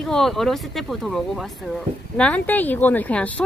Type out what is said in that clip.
이거 어렸을 때부터 먹어봤어요. 나한테 이거는 그냥.